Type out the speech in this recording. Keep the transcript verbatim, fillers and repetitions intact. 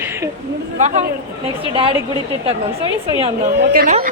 Next daddy గుడి తిట్టాను, సోయి సోయి అందాం, ఓకేనా?